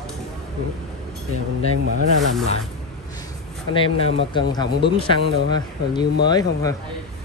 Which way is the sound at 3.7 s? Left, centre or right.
Centre.